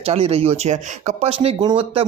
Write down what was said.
ચાલી રહ્યો છે. કપાસની ગુણવત્તા.